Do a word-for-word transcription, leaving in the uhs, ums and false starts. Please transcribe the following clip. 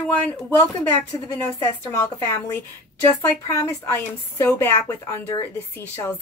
Everyone, welcome back to the Bnos Esther Malka family. Just like promised, I am so back with Under the Seashells.